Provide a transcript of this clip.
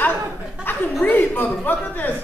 I can read, motherfucker. Just.